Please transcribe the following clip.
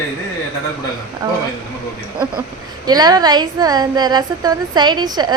இது தடல் புடல் தான். போதும், இது நமக்கு ஓகே தான். எல்லாரும் ரைஸ், இந்த ரசத்தை வந்து சைடிஷ்.